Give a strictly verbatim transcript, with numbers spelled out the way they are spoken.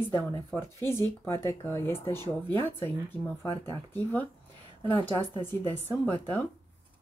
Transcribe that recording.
De un efort fizic, poate că este și o viață intimă foarte activă în această zi de sâmbătă.